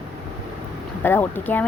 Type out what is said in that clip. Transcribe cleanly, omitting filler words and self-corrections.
അപ്പോൾ അത് ഒട്ടിക്കാൻ.